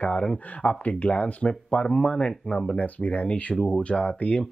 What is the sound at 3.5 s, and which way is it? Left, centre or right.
Speech, centre.